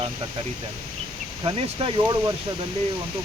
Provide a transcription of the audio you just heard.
ಅಂತ ಕರೀತೇವೆ. ಕನಿಷ್ಠ 7 ವರ್ಷದಲ್ಲಿ ಒಂದು.